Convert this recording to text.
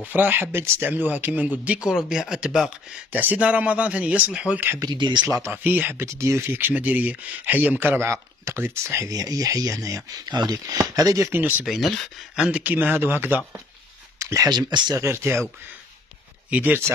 متوفرة، حبيت تستعملوها كيما نقول ديكور بها اطباق تاع سيدنا رمضان ثاني يصلحوا لك. حبيتي ديري سلطة فيه، حبيتي ديري فيه كش ما ديري حيه مكربعه تقدري تصلحي فيها اي حيه هنايا. هاوليك هذا يدير 72000. عندك كيما هذا وهكذا الحجم الصغير تاعو يدير.